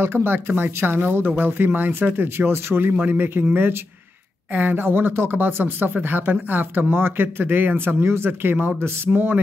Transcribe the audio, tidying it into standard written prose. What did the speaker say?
Welcome back to my channel, The Wealthy Mindset. It's yours truly, Money Making Mitch. And I want to talk about some stuff that happened after market today and some news that came out this morning.